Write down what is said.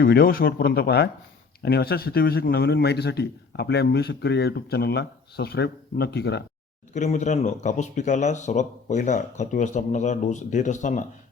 Video शेवटपर्यंत पहा आणि अशा शेतीविषयक नवीन नवीन माहितीसाठी आपल्या मी शेतकरी या यूट्यूब चॅनलला सबस्क्राईब नक्की करा. शेतकरी मित्रांनो, कापूस पिकाला सर्वात पहिला खत व्यवस्थापनाचा डोस देत असताना.